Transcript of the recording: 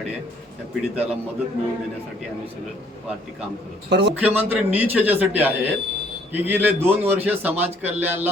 आहे. त्या पीडिताला मदत मिळवून देण्यासाठी आम्ही सगळं पार्टी काम करत आहोत. मुख्यमंत्री नीच ह्याच्यासाठी आहेत की गेले 2 वर्ष समाज कल्याणला.